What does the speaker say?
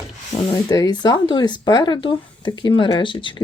Воно йде і ззаду, і спереду такі мережечки.